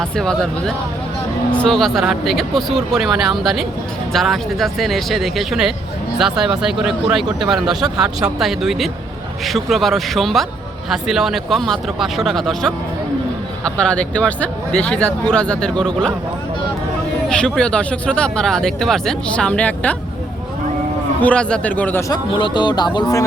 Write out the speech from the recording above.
আছে বাজার বুঝে চৌগাছার হাট থেকে প্রচুর পরিমাণে আমদানি। যারা আসতে চাচ্ছেন এসে দেখে শুনে যাচাই বাছাই করে ক্রয় করতে পারেন দর্শক। হাট সপ্তাহে 2 দিন, শুক্রবার ও সোমবার। হাসিলা অনেক কম, মাত্র 500 টাকা দর্শক। আপনারা দেখতে পাচ্ছেন দেশি জাত কুড়া জাতের গরুগুলো। সুপ্রিয় দর্শক শ্রোতা, আপনারা দেখতে পাচ্ছেন সামনে একটা কুড়া জাতের গরু দর্শক, মূলত ডাবল ফ্রেম।